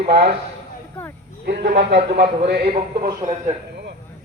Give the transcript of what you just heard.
মাস 3 জুমা 4 জুমা ধরে এই বক্তব্য শুনেছেন।